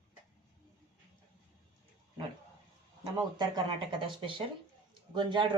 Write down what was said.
ನೋಡಿ, ನಮ್ಮ ಉತ್ತರ ಕರ್ನಾಟಕದ ಸ್ಪೆಷಲ್ ಗೊಂಜಾಳ.